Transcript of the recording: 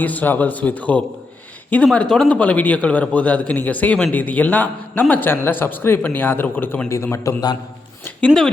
Travels with hope. இது மாதிரி தொடர்ந்து பல வீடியோக்கள் வரப்போகுது. அதுக்கு நீங்கள் செய்ய வேண்டியது எல்லாம் நம்ம சேனலை சப்ஸ்கிரைப் பண்ணி ஆதரவு கொடுக்க வேண்டியது மட்டும்தான். இந்த.